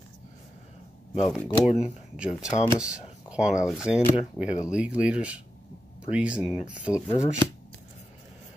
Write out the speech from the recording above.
Melvin Gordon, Joe Thomas, Kwon Alexander. We have the league leaders, Brees and Philip Rivers.